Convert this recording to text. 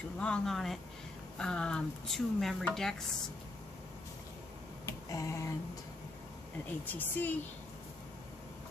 Too long on it. Two Memorydex and an ATC.